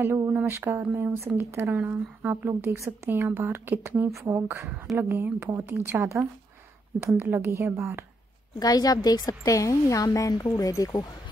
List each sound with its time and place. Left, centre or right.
0.3 s a woman's voice: right
1.7 s a woman's voice: right
8.5 s a woman's voice: left
10.3 s speech: left
10.7 s speech: left